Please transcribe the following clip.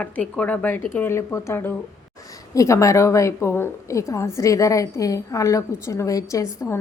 కార్తీక్ కూడా బయటికి వెళ్ళిపోతాడు. ఇక మరోవైపు ఇక శ్రీధర్ అయితే హాల్లో కూర్చొని వెయిట్ చేస్తూ.